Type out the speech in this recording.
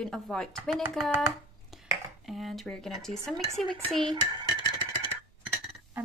Of white vinegar, and we're gonna do some mixy wixy. And